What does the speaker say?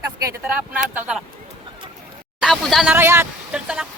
कसं काय तर आपण आज जाऊ, चला. आपण जाणार आहे आज, तर चला.